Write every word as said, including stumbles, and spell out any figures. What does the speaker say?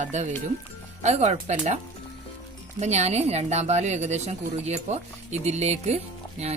പത വരും, അത് കുഴപ്പമില്ല. അപ്പം ഞാൻ രണ്ടാം പാലും ഏകദേശം കുറുകിയപ്പോൾ ഇതിലേക്ക് ഞാൻ